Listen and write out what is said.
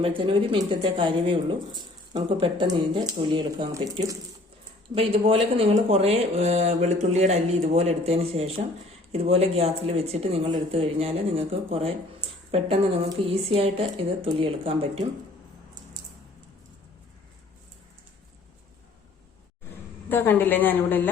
കഴിയുമ്പോഴത്തേനും ഒരു മിനിറ്റത്തെ കാര്യമേ ഉള്ളൂ, നമുക്ക് പെട്ടെന്ന് ഇതിന്റെ തൊലിയെടുക്കാൻ പറ്റും. അപ്പോൾ ഇതുപോലൊക്കെ നിങ്ങൾ കുറേ വെളുത്തുള്ളിയുടെ അല്ലി ഇതുപോലെ എടുത്തതിന് ശേഷം ഇതുപോലെ ഗ്യാസിൽ വെച്ചിട്ട് നിങ്ങൾ എടുത്തു കഴിഞ്ഞാൽ നിങ്ങൾക്ക് കുറേ പെട്ടെന്ന് നിങ്ങൾക്ക് ഈസിയായിട്ട് ഇത് തൊലിയെടുക്കാൻ പറ്റും. ഇതാ കണ്ടില്ലേ, ഞാനിവിടെ എല്ലാം